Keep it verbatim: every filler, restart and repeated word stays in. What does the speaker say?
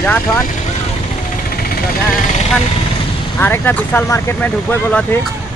जात हन। এখন আরেকটা विशाल मार्केट में ढुकबे बोला थी।